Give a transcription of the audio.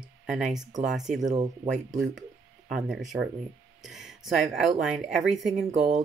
a nice glossy little white bloop on there shortly. So I've outlined everything in gold.